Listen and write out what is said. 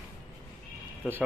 তো।